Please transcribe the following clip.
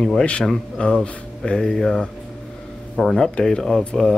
Continuation of a or an update of